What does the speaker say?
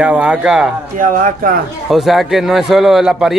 Tía Vaca. Tía Vaca. O sea que no es solo la apariencia.